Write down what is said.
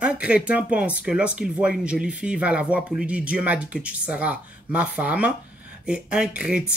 Un crétin pense que lorsqu'il voit une jolie fille, il va la voir pour lui dire « Dieu m'a dit que tu seras ma femme ». Et un chrétien